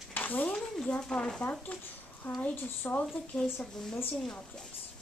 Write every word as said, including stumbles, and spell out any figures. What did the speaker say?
Lan and Jeff are about to try to solve the case of the missing objects.